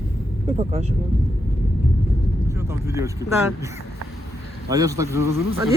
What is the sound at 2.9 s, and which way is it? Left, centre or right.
Speech, centre.